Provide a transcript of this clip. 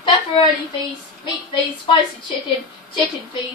Pepperoni feast, meat feast, spicy chicken, chicken feast.